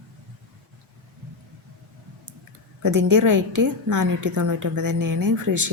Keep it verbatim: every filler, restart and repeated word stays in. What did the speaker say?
അപ്പോൾ ഇതിന്റെ റേറ്റ് നാനൂറ്റി തൊണ്ണൂറ്റൊമ്പത് തന്നെയാണ്. ഫ്രീ.